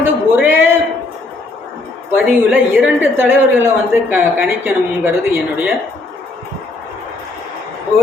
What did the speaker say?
ஒரே பதிவில் இரண்டு தலைவர்களை வந்து கணிக்கணுங்கிறது என்னுடைய.